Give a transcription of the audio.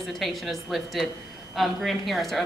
Visitation is lifted. Grandparents are